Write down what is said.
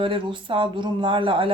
Böyle ruhsal durumlarla